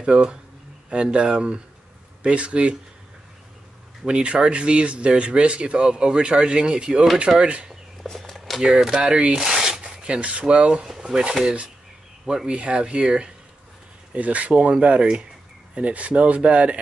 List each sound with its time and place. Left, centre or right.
0.0 s speech: right
4.0 s speech: right
8.2 s a sound: centre
8.5 s speech: centre
8.9 s a sound: right
10.0 s speech: right
12.4 s speech: right
14.1 s speech: right